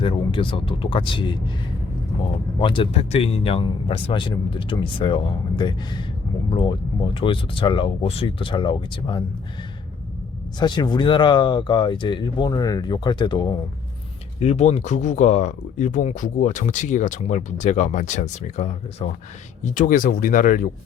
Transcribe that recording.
데로 옮겨서 또 똑같이 뭐 완전 팩트인 양 말씀하시는 분들이 좀 있어요. 근데 뭐 물론 뭐 조회수도 잘 나오고 수익도 잘 나오겠지만 사실 우리나라가 이제 일본을 욕할 때도 일본 극우와 정치계가 정말 문제가 많지 않습니까? 그래서 이쪽에서 우리나라를 욕